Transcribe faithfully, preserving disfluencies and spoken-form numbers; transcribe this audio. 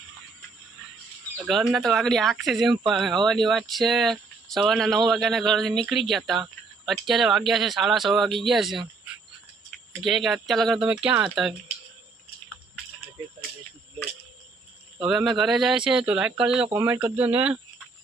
ઘરના તો વાગડી આંખ છે જેમ હવાની વાત છે. સવારના નવ વાગ્યાના ઘરેથી નીકળી ગયા હતા, અત્યારે વાગ્યા છે સાડા છ વાગી ગયા છે. કે કે અત્યારે લગન તમે ક્યાં હતા? હવે અમે ઘરે જાય છે, તો લાઈક કરજો, કોમેન્ટ કરજો ને.